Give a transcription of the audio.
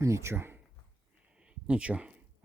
Нічого. Нічого.